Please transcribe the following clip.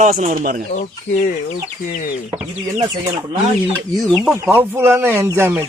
வாசனை வரும் பாருங்க. Okay okay. இது என்ன செய்யணும் அப்படின்னா, இது ரொம்ப பவர்ஃபுல்லான என்சைம்.